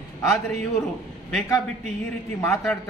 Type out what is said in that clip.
ಆದರೆ ಇವರು ಬೇಕಾಬಿಟ್ಟಿ ಈ ರೀತಿ ಮಾತಾಡ್ತಾ.